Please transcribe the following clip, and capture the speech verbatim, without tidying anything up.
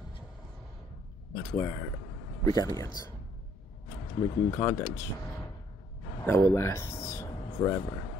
But we're recapping it, making content that will last forever.